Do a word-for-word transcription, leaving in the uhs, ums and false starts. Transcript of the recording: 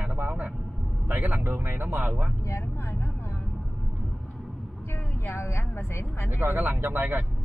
Nó báo nè. Tại cái làn đường này nó mờ quá. Dạ đúng rồi, nó mờ. Chứ giờ anh mà xỉn mà Để coi cái làn trong đây coi.